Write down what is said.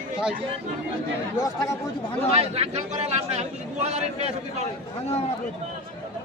10 টাকা করেছি, ভাঙা। ভাঙা আমরা করেছি।